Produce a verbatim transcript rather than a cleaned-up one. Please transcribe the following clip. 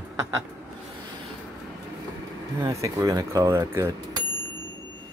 I think we're gonna call that good.